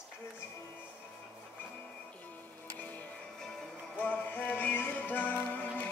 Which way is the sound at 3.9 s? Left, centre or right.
Left.